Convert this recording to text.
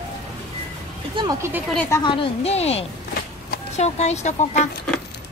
いつも来てくれたはるんで、紹介しとこか。